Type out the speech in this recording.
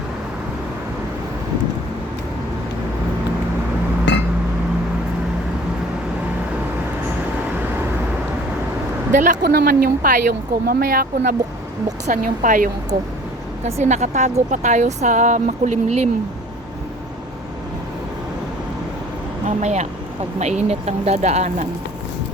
Dala ko naman yung payong ko. Mamaya ko na buksan yung payong ko. Kasi nakatago pa tayo sa makulimlim. Mamaya, pag mainit ang dadaanan.